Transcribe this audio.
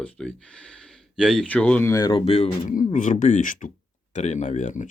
Стоїть. Я їх чого не робив, ну, зробив їх штук три, мабуть.